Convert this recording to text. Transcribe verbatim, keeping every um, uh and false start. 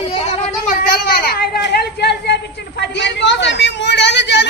మాకు తెలవాలా? ఐదారేళ్ళు జైలు చేపించిండు పది మందిని. దీనికోసం మేము మూడేళ్ళు జైలు.